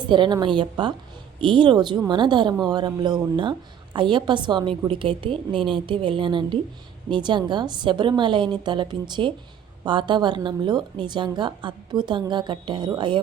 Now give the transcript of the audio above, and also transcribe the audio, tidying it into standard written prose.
శరణమయ్యప్ప. ఈరోజు మన ధర్మవరంలో ఉన్న అయ్యప్ప స్వామి గుడికైతే నేనైతే వెళ్ళానండి. నిజంగా శబరిమలైని తలపించే వాతావరణంలో నిజంగా అద్భుతంగా కట్టారు. అయ్యప్ప.